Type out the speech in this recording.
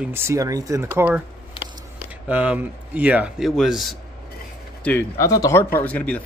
You can see underneath in the car. Yeah, it was, dude, I thought the hard part was going to be the